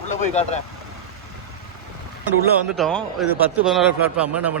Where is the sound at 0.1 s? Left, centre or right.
Left.